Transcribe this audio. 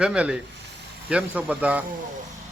Family, કેમ છો બધા?